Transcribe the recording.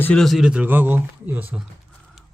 실에서 이리 들어가고 이어서.